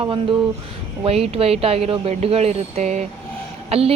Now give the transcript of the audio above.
ಒಂದು white white ಆಗಿರೋ ಬೆಡ್ಗಳಿರುತ್ತೆ ಅಲ್ಲಿ.